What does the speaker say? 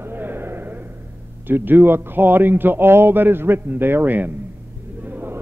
To do according to all that is written therein.